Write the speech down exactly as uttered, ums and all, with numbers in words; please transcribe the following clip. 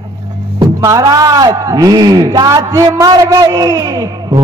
महाराज, चाची मर गई।